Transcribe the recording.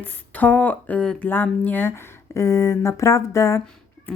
To dla mnie naprawdę.